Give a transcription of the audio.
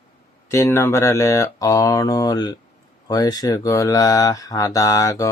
3 নম্বর হলে অণুল হয়েছে গোলা হাদাগ।